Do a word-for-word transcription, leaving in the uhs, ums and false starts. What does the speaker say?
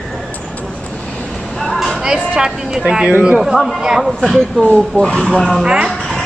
Nice chatting you guys. Thank you. Thank you. Ma'am, Yeah. ma'am, it's okay to post this one online? Huh?